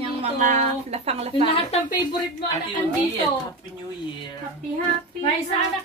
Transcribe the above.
Yung mga lafang-lafang. Yung lahat ng favorite mo, anak, andito. Happy New Year. Happy, happy. Raisa, anak.